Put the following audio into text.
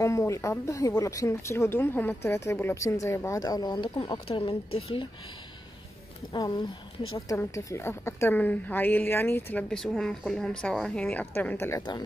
الأم والأب يبقوا لابسين نفس الهدوم، هما التلاتة يبقوا لابسين زي بعض. أو لو عندكم أكتر من طفل، مش أكتر من طفل، أكتر من عيل يعني، تلبسوهم كلهم سوا، يعني أكتر من تلاتة.